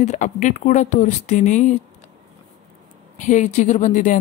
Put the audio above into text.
ಇದ್ರ ಅಪ್ಡೇಟ್ ಕೂಡ ತೋರಿಸ್ತೀನಿ ಹೇಗೆ ಚಿಗುರು ಬಂದಿದೆ.